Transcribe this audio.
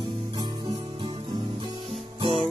For